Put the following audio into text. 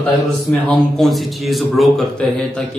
और उसमें हम कौन सी चीज ब्लो करते हैं ताकि।